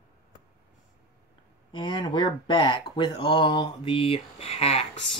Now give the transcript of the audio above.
And we're back with all the packs.